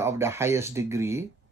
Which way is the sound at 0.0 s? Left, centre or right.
Centre.